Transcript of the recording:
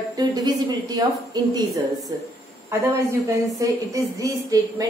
Divisibility of integers. Otherwise you can say it is the statement.